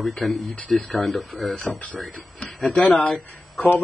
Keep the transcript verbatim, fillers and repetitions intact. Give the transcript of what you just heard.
We can eat this kind of uh, substrate. And then I cover.